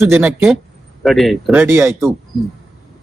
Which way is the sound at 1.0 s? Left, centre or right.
Centre.